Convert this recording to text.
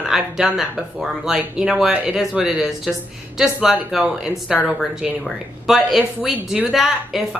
I've done that before. I'm like, you know what? It is what it is. Just let it go and start over in January. But if we do that, if